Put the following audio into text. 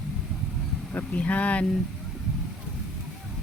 Kapihan.